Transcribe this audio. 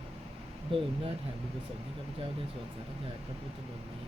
ด้วยอำนาจแห่งบุญกุศลที่ข้าพเจ้าได้สวดสาธยายพระพุทธมนต์นี้